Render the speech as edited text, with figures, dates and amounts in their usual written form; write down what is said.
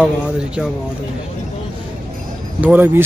बात है जी, क्या बात है जी। 2,20,000।